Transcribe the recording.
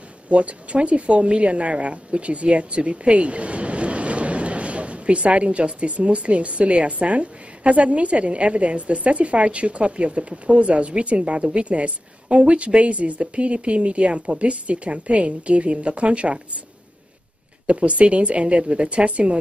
Worth 24 million naira, which is yet to be paid. Presiding Justice Muslim Sule Hassan has admitted in evidence the certified true copy of the proposals written by the witness, on which basis the PDP media and publicity campaign gave him the contracts. The proceedings ended with the testimony.